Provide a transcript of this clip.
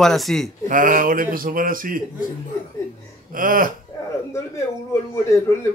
Busumbala sii. Wo le Busumbala sii. Ntolu be wuluwo luwo de, ntolu le